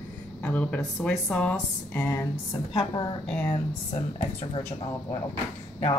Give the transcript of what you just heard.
A little bit of soy sauce and some pepper and some extra virgin olive oil. Now,